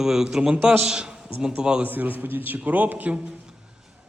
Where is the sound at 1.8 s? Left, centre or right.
Right.